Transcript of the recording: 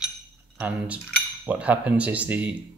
And what happens is the